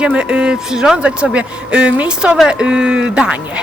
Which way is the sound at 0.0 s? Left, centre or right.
Right.